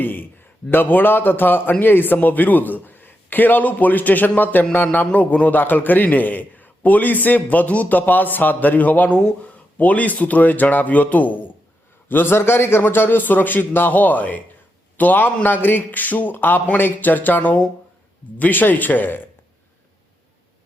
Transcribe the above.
ડભોડા તથા અન્ય ઈસમો વિરુદ્ધ ખેરાલુ પોલીસ સ્ટેશનમાં તેમના નામનો ગુનો દાખલ કરીને પોલીસે વધુ તપાસ હાથ ધરી હોવાનું પોલીસ સૂત્રોએ જણાવ્યું હતું. જો સરકારી કર્મચારીઓ સુરક્ષિત ના હોય તો આમ નાગરિક શું, આ પણ એક ચર્ચાનો વિષય છે.